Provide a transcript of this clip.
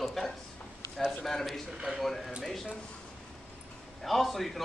Effects. Add some animations by going to animations. And also, you can